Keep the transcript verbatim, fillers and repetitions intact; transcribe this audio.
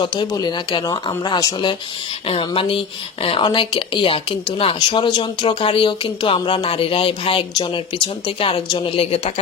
যতই বলি না কেন আমরা আসলে মানে অনেক ইয়া, কিন্তু না, ষড়যন্ত্রকারীও কিন্তু আমরা নারীরাই ভাই, একজনের পিছন থেকে আরেকজনের লেগে থাকা।